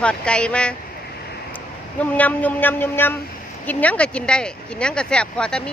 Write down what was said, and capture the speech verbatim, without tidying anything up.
ทอดไก่มา ยุ่มยำยุ่มยำยุ่มยำกินหยังก็กินได้ กินหยังก็แซ่บพอแต่มี